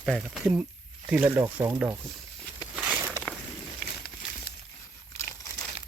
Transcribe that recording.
แปลกครับขึ้นทีละดอกสองดอกครับ